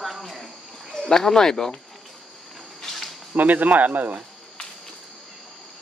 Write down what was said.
ដាក់ខាងណៃបង មើលមានសម័យអត់មើល?